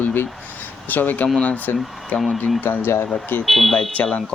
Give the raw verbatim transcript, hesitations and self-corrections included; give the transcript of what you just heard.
বলবেই। সবাই কেমন আছেন, কেমন দিনকাল যায়, বা কে কোন বাইক চালান।